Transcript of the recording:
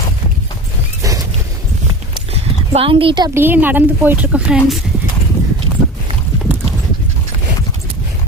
வாங்கிட்டு அப்படியே நடந்து போயிட்டுருக்கோம் ஃப்ரெண்ட்ஸ்.